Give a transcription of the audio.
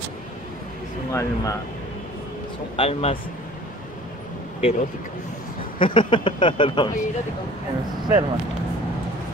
Es un alma. Son almas eróticas. No. Erótico. Enferma.